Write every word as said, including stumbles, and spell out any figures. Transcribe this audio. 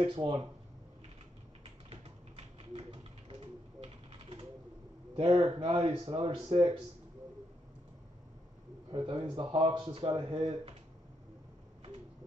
Six one. Derek, nice. Another six. All right, that means the Hawks just got a hit.